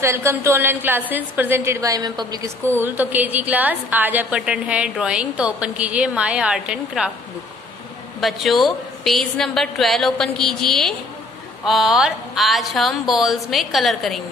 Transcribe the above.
Welcome to online classes presented by MM Public School. तो KG class, आज आपका turn है ड्राइंग। तो ओपन कीजिए my art and craft book. बच्चों page number 12 open कीजिए और आज हम बॉल्स में कलर करेंगे।